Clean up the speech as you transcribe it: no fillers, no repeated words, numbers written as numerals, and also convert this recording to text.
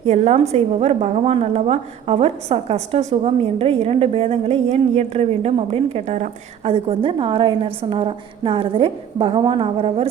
எல்லாம் செய்பவர் பகவான் அல்லவா? அவர் கஷ்ட சுகம் என்று இரண்டு பேதங்களை ஏன் இயற்ற வேண்டும் அப்படின்னு கேட்டாராம். அதுக்கு வந்து நாராயணர் சொன்னாராம், நாரதரே, பகவான் அவரவர்